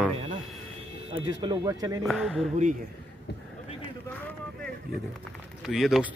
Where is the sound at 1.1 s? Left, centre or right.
Centre.